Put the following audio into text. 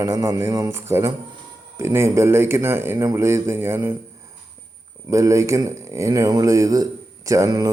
നന്ദി, നമസ്കാരം. പിന്നെ bell icon enable ചെയ്ത്, ഞാൻ bell icon enable ചെയ്ത് ചാനൽ.